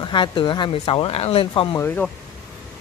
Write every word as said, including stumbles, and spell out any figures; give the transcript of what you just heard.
Hai từ hai mười sáu đã lên form mới rồi.